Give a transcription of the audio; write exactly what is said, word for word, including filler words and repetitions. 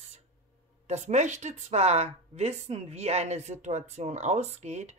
Das möchte zwar wissen, wie eine Situation ausgeht,